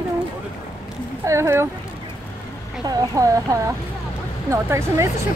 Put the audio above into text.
Hejo, hejo. Hejo, hejo, hejo. No, także my jesteśmy.